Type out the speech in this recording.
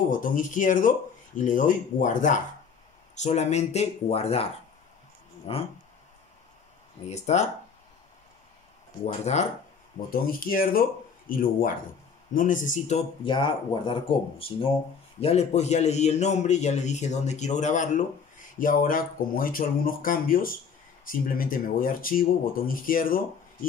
Botón izquierdo y le doy guardar. Solamente guardar. ¿Ah? Ahí está. Guardar, botón izquierdo y lo guardo. No necesito ya guardar como, sino ya le di el nombre, ya le dije dónde quiero grabarlo. Y ahora, como he hecho algunos cambios, simplemente me voy a archivo, botón izquierdo y